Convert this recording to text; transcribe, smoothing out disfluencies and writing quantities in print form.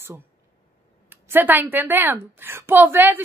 Você tá entendendo? Por vezes